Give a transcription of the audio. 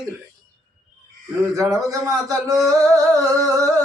నువ్వు జడవక మాతలు.